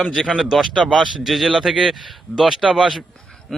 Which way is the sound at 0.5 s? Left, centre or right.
Centre.